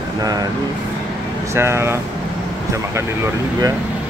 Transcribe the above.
Nah, ini bisa makan di luar juga.